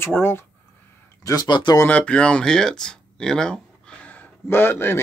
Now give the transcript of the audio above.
World just by throwing up your own hits, you know. But